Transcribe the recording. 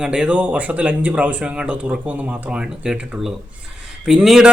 ഏതോ വർഷത്തിൽ 5 പ്രാവശ്യം എങ്ങാണ്ട് തുറക്കുമെന്ന് മാത്രമാണ് കേട്ടിട്ടുള്ളത്. പിന്നീട്.